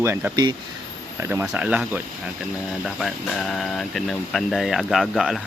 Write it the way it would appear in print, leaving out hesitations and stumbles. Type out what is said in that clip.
kan, tapi tak ada masalah kot. Kena pandai agak-agak lah.